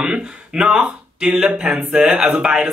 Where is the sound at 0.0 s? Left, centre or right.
Right.